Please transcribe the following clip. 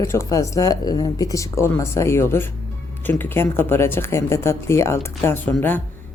Çok fazla bitişik olmasa iyi olur. Çünkü hem kabaracak hem de tatlıyı aldıktan sonra.